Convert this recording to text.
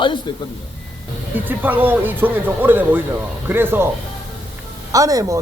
빠질 수도 있거든요. 이 G80 이 종이는 좀 오래돼 보이죠. 그래서 안에 뭐.